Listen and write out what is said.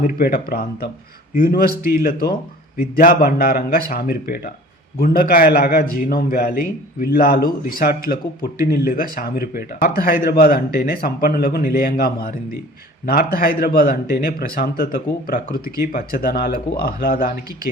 షామీర్పేట ప్రాంతం. యూనివర్సిటీలతో విద్యా భండారంగా Shamirpet. గుండెకాయలాగా genome valley, విల్లాలు, రిసార్ట్లకు పుట్టినిల్లుగా Shamirpet. North Hyderabad అంటేనే సంపన్నులకు నిలయంగా మారింది. నార్త్ హైదరాబాద్ అంటేనే ప్రశాంతతకు, ప్రకృతికి, పచ్చదనాలకు, ఆహ్లాదానికి.